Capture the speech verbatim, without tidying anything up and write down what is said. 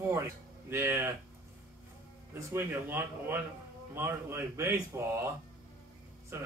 Forty. Yeah. This week at one, one Minor League Baseball. So.